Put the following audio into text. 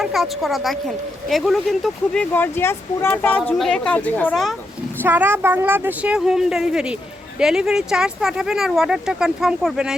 কাজ করা দেখেন, এগুলো কিন্তু খুবই গর্জিয়াস, পুরাটা জুড়ে কাজ করা। সারা বাংলাদেশে home delivery, delivery charge পাঠাবেন আর অর্ডারটা কনফার্ম করবেন।